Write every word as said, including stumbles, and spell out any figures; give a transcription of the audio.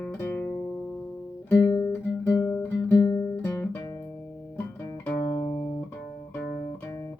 (no speech)